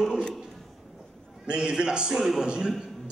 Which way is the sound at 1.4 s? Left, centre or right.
Centre.